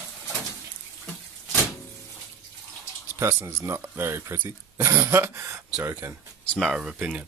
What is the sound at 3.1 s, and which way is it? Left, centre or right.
Speech, right.